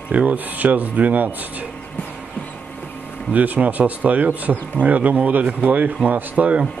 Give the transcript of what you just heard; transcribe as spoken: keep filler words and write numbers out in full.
И вот сейчас двенадцать. Здесь у нас остается. Но я думаю, вот этих двоих мы оставим.